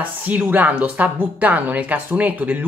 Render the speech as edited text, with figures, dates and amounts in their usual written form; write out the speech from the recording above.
Silurando, sta buttando nel cassonetto.